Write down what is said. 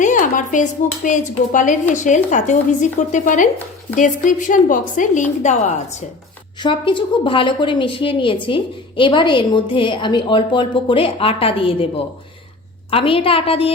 আমার Facebook page গোপালের হেসেল, তাতেও ভিজিট করতে পারেন, ডেসক্রিপশন বক্সে লিংক দেওয়া আছে। সব কিছু খুব ভালো করে মিশিয়ে নিয়েছি। এবার এর মধ্যে আমি অল্প অল্প করে আটা দিয়ে দেব। আমি এটা আটা দিয়ে